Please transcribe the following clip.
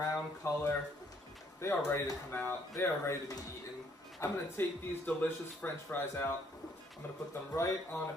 Brown color. They are ready to come out. They are ready to be eaten. I'm going to take these delicious French fries out. I'm going to put them right on a